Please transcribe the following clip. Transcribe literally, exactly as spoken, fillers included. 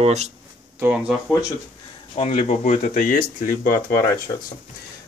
Что он захочет, он либо будет это есть, либо отворачиваться.